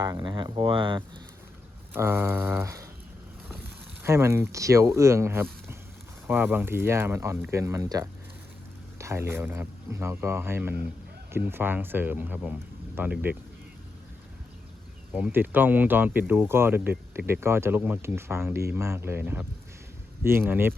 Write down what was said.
างนะฮะเพราะว่า ให้มันเคี้ยวเอื้องนะครับ เพราะว่าบางทีหญ้ามันอ่อนเกินมันจะ ถ่ายเหลวนะครับเราก็ให้มันกินฟางเสริมครับผมตอนดึกๆ ผมติดกล้องวงจรปิดดูก็ดึกๆเด็ก ๆ ก็จะลุกมากินฟางดีมากเลยนะครับ ยิ่งอันนี้